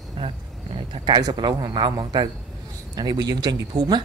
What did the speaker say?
ថា90គីឡូក្នុងម៉ោងហ្មងទៅអានេះបើយើងចេញពីភូមិណា។